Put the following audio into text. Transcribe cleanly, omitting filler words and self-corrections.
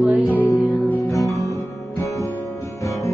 Playing.